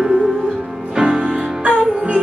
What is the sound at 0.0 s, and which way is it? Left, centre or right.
Music, centre.